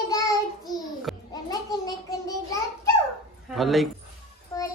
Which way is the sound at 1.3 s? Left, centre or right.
Centre.